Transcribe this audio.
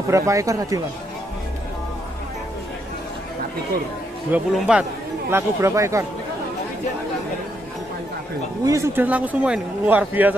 Berapa ekor tadi, Mas? 24. Laku berapa ekor? Ini sudah laku semua ini, luar biasa.